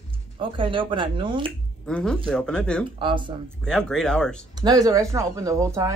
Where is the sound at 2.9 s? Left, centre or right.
Centre.